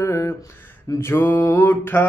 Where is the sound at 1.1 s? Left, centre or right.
Left.